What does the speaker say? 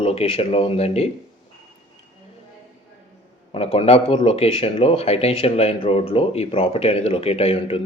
లొకేషన్లో ఉందండి. మన కొండాపూర్ లొకేషన్లో high tension line రోడ్లో ఈ ప్రాపర్టీ అనేది లొకేట్ అయి ఉంటుంది.